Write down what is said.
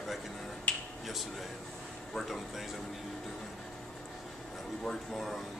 Back in there yesterday and worked on the things that we needed to do. And we worked more on